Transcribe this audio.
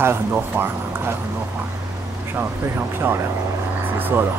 开了很多花，开了很多花，上面非常漂亮，紫色的。